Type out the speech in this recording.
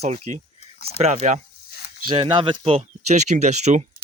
Solki sprawia, że nawet po ciężkim deszczu.